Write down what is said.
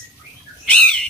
(no speech)